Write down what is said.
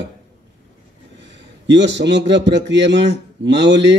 यो समग्र प्रक्रियामा माओले।